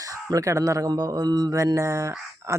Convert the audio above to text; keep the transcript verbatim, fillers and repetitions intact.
നമ്മൾ കിടന്നുറങ്ങുമ്പോൾ പിന്നെ.